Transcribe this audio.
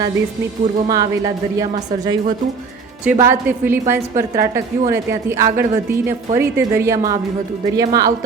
દેશની પૂર્વમાં આવેલા દરિયામાં સર્જાયું હતું, જે બાદ તે ફિલિપાઇન્સ પર ત્રાટક્યું અને ત્યાંથી આગળ વધીને ફરી તે દરિયામાં આવ્યું હતું. દરિયામાં આવતા.